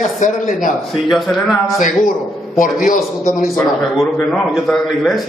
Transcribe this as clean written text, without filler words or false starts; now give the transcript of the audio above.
Hacerle nada. Sin yo hacerle nada. Seguro, por Dios, usted no le hizo nada. Seguro que no, yo estaba en la iglesia.